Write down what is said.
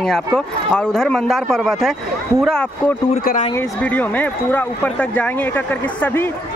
आपको। और उधर मंदार पर्वत है, पूरा आपको टूर कराएंगे इस वीडियो में, पूरा ऊपर तक जाएंगे एक एक करके सभी।